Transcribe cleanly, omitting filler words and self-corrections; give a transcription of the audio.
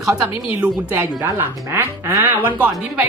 เขาจะไม่มีรูกุญแจอยู่ด้านหลังเห็นไหมวันก่อนที่พี่ไบ